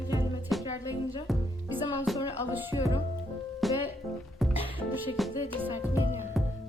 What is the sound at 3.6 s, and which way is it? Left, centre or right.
Music, centre.